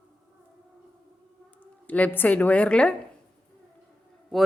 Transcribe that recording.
Left side ஒயரில்.